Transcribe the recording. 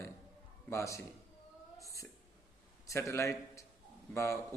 বা আসে। স্যাটেলাইট বা।